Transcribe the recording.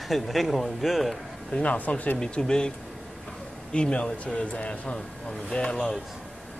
They going good. 'Cause you know how some shit be too big? Email it to his ass, huh? On the dead lows.